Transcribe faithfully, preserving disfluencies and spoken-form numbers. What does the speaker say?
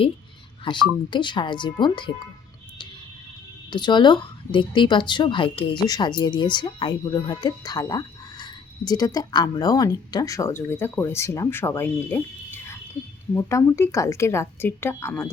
হাসি মুখে সারা জীবন থেকো। তো চলো, দেখতেই পাচ্ছ ভাইকে এই যে সাজিয়ে দিয়েছে আইবুড়ো ভাতের থালা, যেটাতে আমরাও অনেকটা সহযোগিতা করেছিলাম সবাই মিলে। তো মোটামুটি কালকে রাত্রিটা আমাদের।